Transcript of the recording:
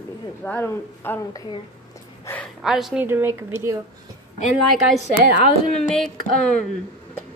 Because I don't care. I just need to make a video. And like I said, I was gonna make